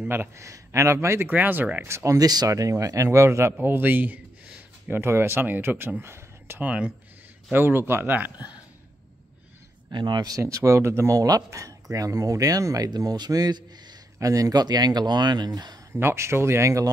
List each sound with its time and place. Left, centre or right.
0.1 s a man's voice: right
1.3 s speech: right
1.9 s speech: right
2.1 s speech: right
2.5 s a man's voice: right
3.1 s a man's voice: right
3.5 s a sound: right
5.0 s speech: right
6.6 s speech: centre
7.5 s speech: right
10.0 s speech: right
10.3 s speech: right
14.1 s speech: right
15.9 s speech: right